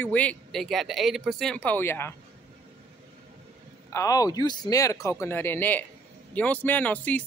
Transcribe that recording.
Wick, they got the 80% pour, y'all. Oh, you smell the coconut in that. You don't smell no sea.